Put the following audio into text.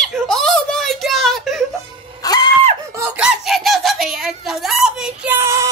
Oh my god! Ah! Oh gosh, it doesn't mean it's so. Oh my god!